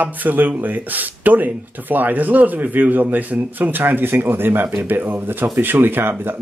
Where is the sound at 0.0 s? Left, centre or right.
Right.